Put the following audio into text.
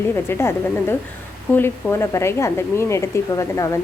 வச்சுட்டு அது வந்து அந்த கூலி போன பிறகு அந்த மீன் எடுத்து இப்போ வந்து நான் வந்து.